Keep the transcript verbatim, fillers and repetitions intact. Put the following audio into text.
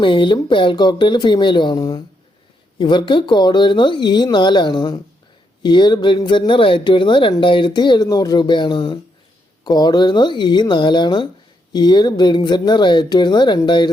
മെയിലും pearl cocktail ഫീമെയിലുമാണ്. ഇവർക്ക് code വരുന്നത് ഇ നാലാണ്. ഈ ഒരു ബ്രീഡിംഗ് സെറ്റിന് റേറ്റ് വരുന്നത് രണ്ടായിരത്തി എഴുന്നൂറ് രൂപയാണ്. കോഡ് വരുന്നത് ഇ നാലാണ്. ഈ ഒരു ബ്രീഡിംഗ് സെറ്റിന് റേറ്റ് വരുന്നത് രണ്ടായിരത്തി.